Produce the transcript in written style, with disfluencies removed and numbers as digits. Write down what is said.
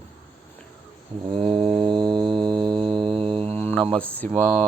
ఓం నమః శివాయ.